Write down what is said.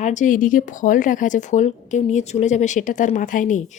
আর যে এদিকে ফল রাখা আছে, ফল কেউ নিয়ে চলে যাবে সেটা তার মাথায় নেই।